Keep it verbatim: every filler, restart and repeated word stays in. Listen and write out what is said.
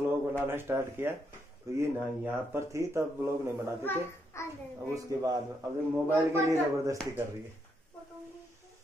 Blog बनाना start किया तो ये ना यहाँ पर थी तब ब्लॉग नहीं बनाते थे। अब उसके बाद अब मोबाइल के लिए ज़बरदस्ती कर रही है।